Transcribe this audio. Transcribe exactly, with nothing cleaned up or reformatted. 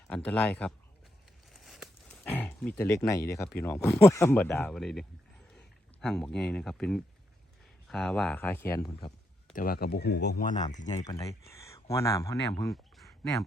อันตรายครับ มีแต่เล็กในเลยครับพี่น้อง บ่ธรรมดาบ่ได้เด้ หั่งบอกใหญ่นะครับ เป็น ขาว่าขาแขนพุ่นครับ แต่ว่าก็บ่ฮู้ว่าหัวน้ำสิใหญ่ปานใด หัวน้ำเฮาแนมเพิ่งแนม